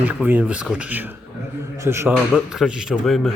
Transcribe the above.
Niech powinien wyskoczyć. Trzeba odkręcić te obejmy.